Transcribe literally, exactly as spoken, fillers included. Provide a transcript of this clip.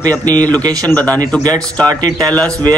पे अपनी लोकेशन बतानी। To get started tell us where।